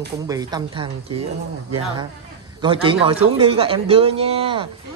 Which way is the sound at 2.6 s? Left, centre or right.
Centre.